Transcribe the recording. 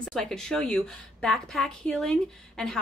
So I could show you backpack healing and how